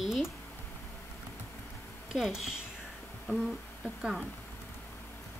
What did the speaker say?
Cash account.